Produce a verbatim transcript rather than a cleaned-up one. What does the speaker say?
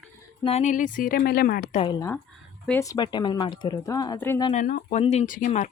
ನಾನಿಲ್ಲಿ ಸೀರೆ ಮೇಲೆ ಮಾಡ್ತಾಯಿಲ್ಲ, ವೇಸ್ಟ್ ಬಟ್ಟೆ ಮೇಲೆ ಮಾಡ್ತಿರೋದು. ಅದರಿಂದ ನಾನು ಒಂದು ಇಂಚಿಗೆ ಮಾರ್ಕ್.